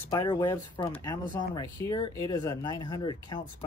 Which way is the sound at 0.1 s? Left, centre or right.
Centre.